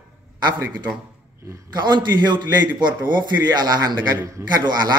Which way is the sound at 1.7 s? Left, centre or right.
Right.